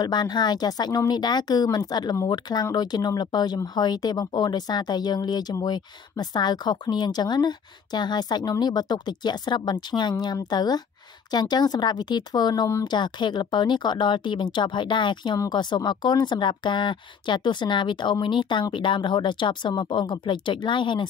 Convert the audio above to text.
បានហើយ។ ចាសាច់នំនេះដែរគឺមិនស្អិតល្មួតខ្លាំងដូចជានំល្ពៅចំហុយទេបងប្អូន ដោយសារតែយើងលាយជាមួយម្សៅខុសគ្នាអញ្ចឹងណា។ ចាហើយសាច់នំនេះបើទុកត្រជាក់ស្រាប់បានឆ្ងាញ់ញ៉ាំទៅ។ ចាអញ្ចឹងសម្រាប់វិធីធ្វើនំចាខេកល្ពៅនេះក៏ដល់ទីបញ្ចប់ហើយដែរ។ ខ្ញុំក៏សូមអរគុណសម្រាប់ការចាទស្សនាវីដេអូមួយនេះតាំងពីដើមរហូតដល់ចប់។ សូមបងប្អូនកុំភ្លេចចុច like ហើយនិង